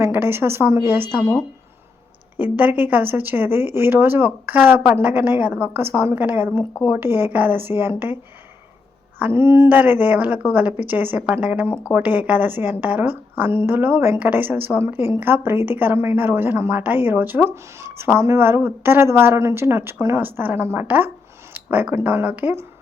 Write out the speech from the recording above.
వెంకటేశ్వర స్వామికి చేస్తాము. ఇద్దరికీ కలిసి వచ్చేది. ఈరోజు ఒక్క పండగనే కాదు, ఒక్క స్వామికనే కాదు, ముక్కోటి ఏకాదశి అంటే అందరి దేవుళ్ళకు కలిపి చేసే పండగనే ముక్కోటి ఏకాదశి అంటారు. అందులో వెంకటేశ్వర స్వామికి ఇంకా ప్రీతికరమైన రోజు అన్నమాట. ఈరోజు స్వామివారు ఉత్తర ద్వారం నుంచి నడుచుకొని వస్తారన్నమాట వైకుంఠంలోకి.